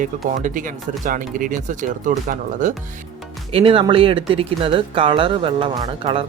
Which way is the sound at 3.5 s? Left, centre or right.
Centre.